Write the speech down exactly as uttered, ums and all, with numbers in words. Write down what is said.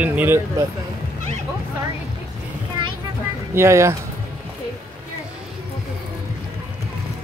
Didn't need it, but Oh, sorry. Can I have that? Yeah, yeah. Okay, here.